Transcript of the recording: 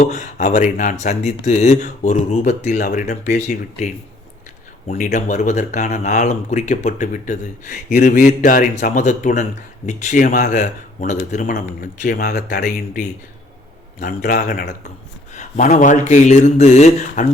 அவரை நான் சந்தித்து ஒரு ரூபத்தில் அவரிடம் பேசிவிட்டேன். உன்னிடம் வருவதற்கான நாளும் குறிக்கப்பட்டு விட்டது. இரு வீட்டாரின் சம்மதத்துடன் நிச்சயமாக உனது திருமணம் நிச்சயமாக தடையின்றி நன்றாக நடக்கும். மன வாழ்க்கையிலிருந்து.